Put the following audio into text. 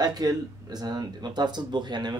اكل إذا ما بتعرف تطبخ يعني.